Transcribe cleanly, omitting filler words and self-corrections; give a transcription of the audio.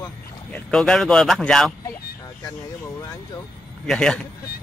Cô cái cô bắt làm sao? À, canh ngay cái mù nó ấn xuống. Vậy.